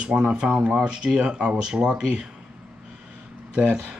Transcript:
One I found last year, I was lucky that